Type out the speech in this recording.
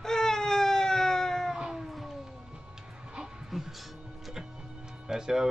That's how.